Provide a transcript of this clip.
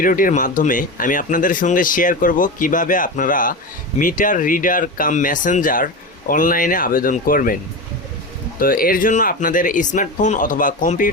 ভিডিওটির মাধ্যমে আমি আপনাদের সঙ্গে শেয়ার করব কিভাবে আপনারা meter reader cum Messenger অনলাইনে আবেদন করবেন। তো এর জন্য আপনাদের স্মার্টফোন অথবা কম্পিউটার।